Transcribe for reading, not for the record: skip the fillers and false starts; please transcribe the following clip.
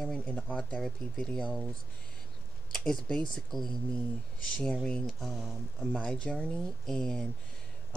In the art therapy videos, it's basically me sharing my journey and